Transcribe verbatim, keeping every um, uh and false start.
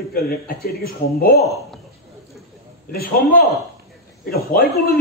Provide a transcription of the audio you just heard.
আচ্ছা, এটা কি সম্ভব? এটা সম্ভব? এটা হয় কোনো?